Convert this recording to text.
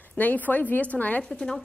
Né? E foi visto na época que não